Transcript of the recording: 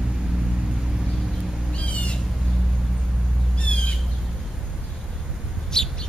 (no speech)